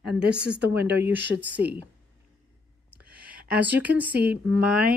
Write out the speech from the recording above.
And this is the window you should see. As you can see, my